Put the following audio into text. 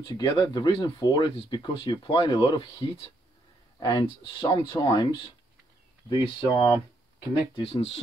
Together. The reason for it is because you're applying a lot of heat, and sometimes these connectors and